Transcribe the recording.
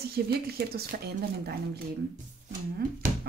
Sich hier wirklich etwas verändern in deinem Leben.